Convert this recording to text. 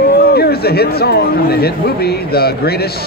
Here is a hit song from the hit movie, The Greatest.